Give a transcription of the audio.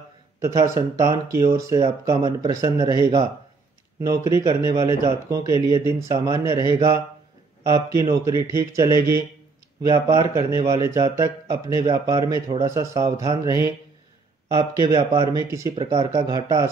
तथा संतान की ओर से आपका मन प्रसन्न रहेगा। नौकरी करने वाले जातकों के लिए दिन सामान्य रहेगा। आपकी नौकरी ठीक चलेगी। व्यापार करने वाले जातक अपने व्यापार में थोड़ा सा सावधान रहें। आपके व्यापार में किसी प्रकार का घाटा आ